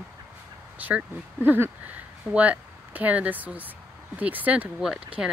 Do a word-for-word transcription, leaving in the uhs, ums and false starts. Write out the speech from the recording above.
certain what cannabis was, the extent of what cannabis.